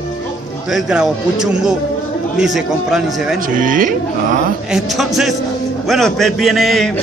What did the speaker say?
Entonces grabó Puchungo, ni se compra ni se vende. Sí. Ah. Entonces, bueno, después viene